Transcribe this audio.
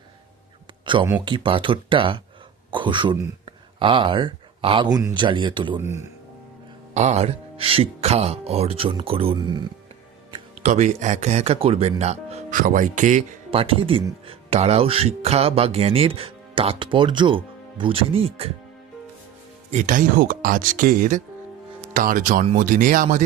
চমকি পাথরটা ঘষুন আর আগুন জ্বালিয়ে তুলুন আর শিক্ষা অর্জন করুন। তবে একা একা করবেন না, সবাইকে পাঠিয়ে দিন, তারাও শিক্ষা বা জ্ঞানের তাৎপর্য বুঝে নিক। এটাই হোক আজকের তার জন্মদিনে আমাদের।